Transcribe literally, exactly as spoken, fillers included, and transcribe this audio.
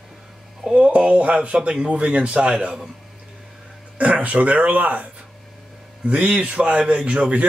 All have something moving inside of them. So they're alive. These five eggs over here.